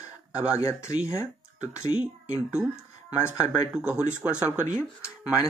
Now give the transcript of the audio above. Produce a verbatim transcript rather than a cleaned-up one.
अब आ गया थ्री है तो three into minus five by two का whole square solve करिए, माइनस।